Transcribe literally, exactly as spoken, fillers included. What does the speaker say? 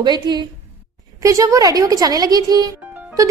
गई थी। फिर जब वो रेडी होकर जाने लगी थी तो।